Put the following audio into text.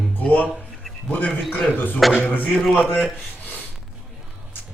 Будемо відкрито сьогодні розігрувати.